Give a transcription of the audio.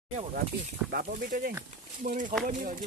બાપો બેટો છે. મને ખબર નહીં.